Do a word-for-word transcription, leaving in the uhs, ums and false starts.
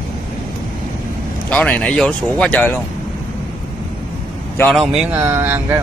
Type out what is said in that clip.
Chó này nãy vô nó sủa quá trời luôn. Cho nó một miếng ăn cái.